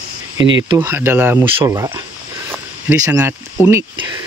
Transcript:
Ini itu adalah musola. Ini sangat unik.